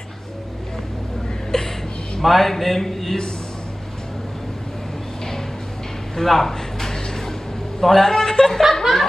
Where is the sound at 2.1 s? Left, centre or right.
Centre.